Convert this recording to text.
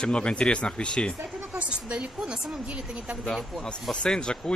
Много интересных вещей. Кстати, оно кажется, что далеко, на самом деле это не так далеко. У нас бассейн, джакузи.